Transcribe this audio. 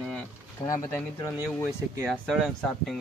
ઘણા બધા મિત્રોને એવું હોય છે કે આ સળંગ સાપ.